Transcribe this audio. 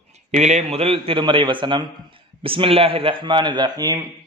இதிலே முதல் திருமறை வசனம் பிஸ்மில்லாஹிர் ரஹ்மானிர் ரஹீம்.